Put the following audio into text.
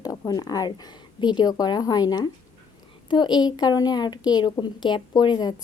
তখন আর ভিডিও করা হয় না। তো এই কারণে আর কি এরকম গ্যাপ পড়ে যাচ্ছে।